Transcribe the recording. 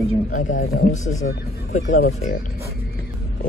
I gotta go. This is a quick love affair.